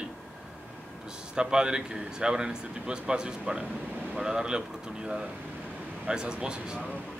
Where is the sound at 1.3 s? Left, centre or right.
Centre.